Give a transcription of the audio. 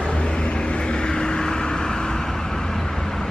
(no speech)